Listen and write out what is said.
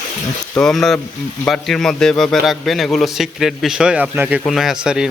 তো আপনারা বাটির মধ্যে এভাবে রাখবেন, এগুলো সিক্রেট বিষয়, আপনাকে কোনো হ্যাচারির।